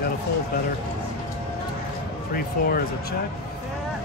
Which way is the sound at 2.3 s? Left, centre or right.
Left.